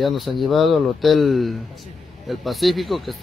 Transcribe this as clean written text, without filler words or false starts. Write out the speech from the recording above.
Ya nos han llevado al Hotel El Pacífico, que está.